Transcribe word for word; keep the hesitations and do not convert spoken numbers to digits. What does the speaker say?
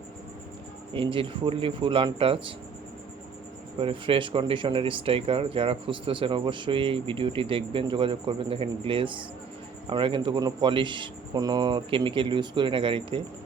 Engine fully full untouch, এবারে fresh কন্ডিশনের striker. যারা খুঁজতেছেন অবশ্যই এই ভিডিওটি দেখবেন, যোগাযোগ করবেন। দেখেন গ্লেজ, আমরা কিন্তু কোনো পলিশ, কোনো কেমিক্যাল ইউজ করি না গাড়িতে।